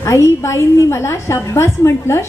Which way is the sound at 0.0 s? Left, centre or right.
Left.